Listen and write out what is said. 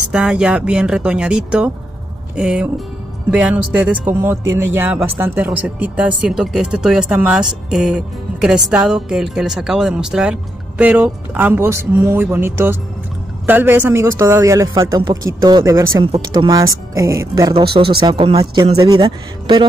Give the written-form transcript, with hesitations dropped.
Está ya bien retoñadito. Vean ustedes cómo tiene ya bastantes rosetitas. Siento que este todavía está más crestado que el que les acabo de mostrar, pero ambos muy bonitos. Tal vez, amigos, todavía les falta un poquito de verse un poquito más verdosos, o sea, con más llenos de vida, pero